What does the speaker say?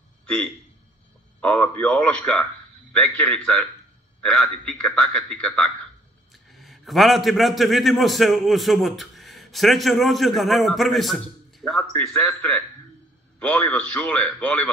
Ti, ova biološka vekerica radi tika taka, tika taka. Hvala ti, brate, vidimo se u subotu. Srećan rođendan, evo, prvi sam. Braćo i sestre, voli vas Đule, voli vas.